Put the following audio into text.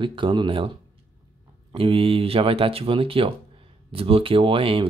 Clicando nela e já vai estar ativando aqui, ó, desbloqueio OEM.